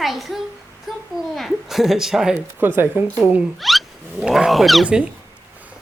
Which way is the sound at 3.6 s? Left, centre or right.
Centre.